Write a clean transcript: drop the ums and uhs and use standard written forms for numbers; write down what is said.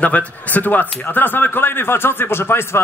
Nawet sytuację. A teraz mamy kolejnych walczących, proszę Państwa.